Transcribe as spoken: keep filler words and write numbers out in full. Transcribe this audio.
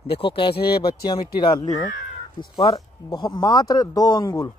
देखो कैसे ये बच्चियां मिट्टी डाल रही हैं इस पर, बहुत मात्र दो अंगुल।